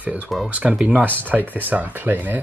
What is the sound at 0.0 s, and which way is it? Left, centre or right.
Speech, right.